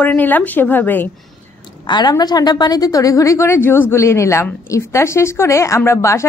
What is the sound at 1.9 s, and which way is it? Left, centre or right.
A woman's voice, left.